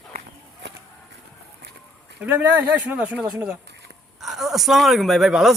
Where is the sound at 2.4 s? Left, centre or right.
Right.